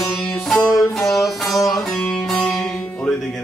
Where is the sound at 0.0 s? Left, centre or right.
Centre.